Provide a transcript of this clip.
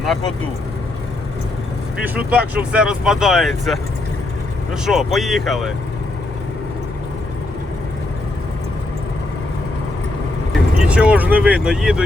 На ходу. Спішу так, що все розпадається. Ну що, поїхали. Нічого ж не видно, їду.